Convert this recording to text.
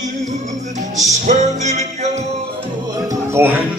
Square through it go.